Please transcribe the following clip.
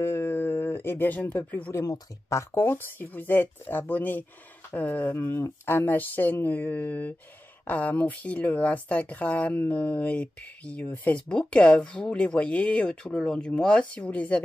Eh bien, je ne peux plus vous les montrer. Par contre, si vous êtes abonné à ma chaîne, à mon fil Instagram et puis Facebook, vous les voyez tout le long du mois. Si vous les avez